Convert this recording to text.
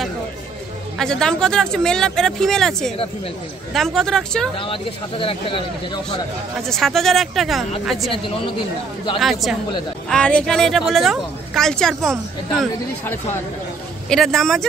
আচ্ছা, দাম কত রাখছো? মেল না এটা ফিমেল আছে? এটা ফিমেল। দাম কত রাখছো? দাম আজকে 7001 টাকা রেখেছি, এটা অফার আছে। আচ্ছা, 7001 টাকা। আচ্ছা, অন্য দিন না, শুধু আজকে। আচ্ছা। বলে দেয়। আর এখানে এটা বলে দাও, কালচার পম। দাম রেখেছি 6500 টাকা। এটার দাম আছে।